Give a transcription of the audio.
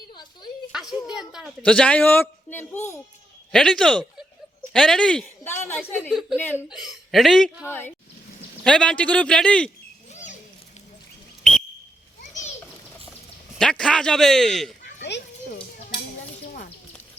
তো যাই হোক, রেডি তো? হ্যাঁ, রেডি। রেডি? হ্যাঁ, বান্টি গ্রুপ রেডি? দেখা যাবে।